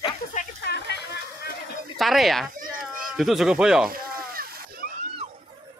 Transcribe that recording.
Care ya? Duduk Jogoboyo.